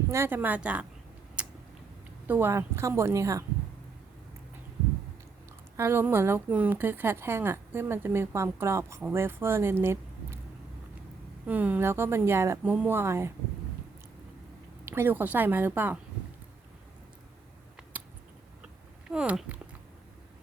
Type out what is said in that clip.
น่าจะมาจาก ตัวข้างบนนี่ค่ะ อารมณ์เหมือนเรากินคิทแคทแท่งอะที่มันจะมีความกรอบของเวเฟอร์นิดๆแล้วก็บรรยายแบบมั่วๆไป ไม่รู้เขาใส่มาหรือเปล่า